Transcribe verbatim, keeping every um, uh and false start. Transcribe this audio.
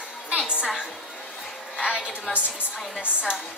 Thanks. Uh, I get the most tickets playing this, so.